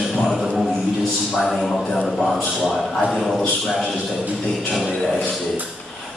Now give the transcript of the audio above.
Part of the movie, you didn't see my name up there on the bomb squad. I did all the scratches that you think Terminator X did.